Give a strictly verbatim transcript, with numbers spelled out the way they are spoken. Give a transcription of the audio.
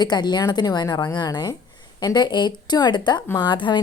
ഒരു കല്യാണത്തിന് പോകാൻ ഇറങ്ങുകയാണേ. എന്റെ ഏറ്റവും അടുത്ത മാധവൻ.